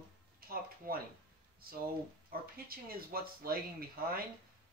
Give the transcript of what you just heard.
top 20. So our pitching is what's lagging behind.